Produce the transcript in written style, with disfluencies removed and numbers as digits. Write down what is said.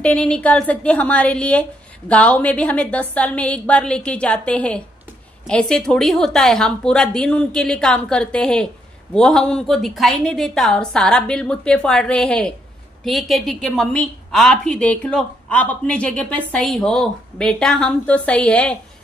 नहीं निकाल सकते हमारे लिए? गांव में भी हमें 10 साल में एक बार लेके जाते हैं, ऐसे थोड़ी होता है। हम पूरा दिन उनके लिए काम करते हैं, वो हम उनको दिखाई नहीं देता और सारा बिल मुझ पे फाड़ रहे हैं। ठीक है, ठीक है मम्मी, आप ही देख लो, आप अपने जगह पे सही हो। बेटा, हम तो सही है।